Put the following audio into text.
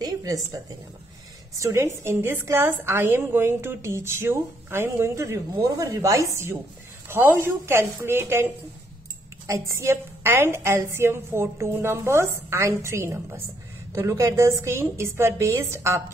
Vrihaspati Namah. Students, in this class I am going to teach you, I am going to moreover revise you how you calculate an HCF and LCM for two numbers and three numbers. So look at the screen. इस पर based आपकी